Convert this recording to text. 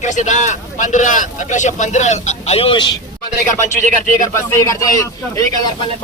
1110, 15, 1115, Ayush. 15 1 25 1 30 1 35 1 40 1050.